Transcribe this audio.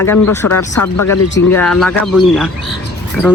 আগামী বছর আর ছাদ বাগানে ঝিঙ্গা লাগাবোই না, কারণ।